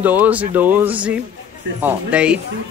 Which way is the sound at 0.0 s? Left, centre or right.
Centre.